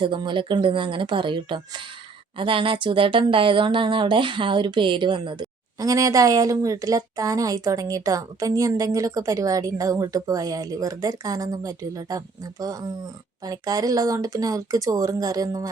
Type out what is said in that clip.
അച്യുതമൂലൊക്കെ ഉണ്ടെന്ന് അങ്ങനെ പറയും കേട്ടോ. അതാണ് അച്യുതേട്ടൻ ഉണ്ടായതുകൊണ്ടാണ് അവിടെ ആ ഒരു പേര് വന്നത്. അങ്ങനെ ഏതായാലും വീട്ടിലെത്താനായി തുടങ്ങിട്ടോ. അപ്പം ഇനി എന്തെങ്കിലുമൊക്കെ പരിപാടി ഉണ്ടാവും വീട്ടിൽ പോയാൽ, വെറുതെ ഇരിക്കാനൊന്നും പറ്റില്ല കേട്ടോ. അപ്പോൾ പണിക്കാരുള്ളതുകൊണ്ട് പിന്നെ അവർക്ക് ചോറും കറിയൊന്നും.